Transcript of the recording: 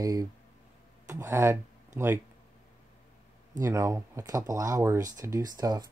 had, like, you know, a couple hours to do stuff.